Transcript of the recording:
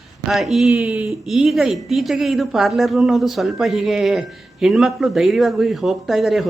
ಈಗ ಇತ್ತೀಚೆಗೆ ಇದು ಪಾರ್ಲರ್ ಅನ್ನೋದು ಸ್ವಲ್ಪ ಹೀಗೆ ಹೆಣ್ಮಕ್ಳು ಧೈರ್ಯವಾಗಿ ಹೋಗ್ತಾ ಇದ್ದಾರೆ.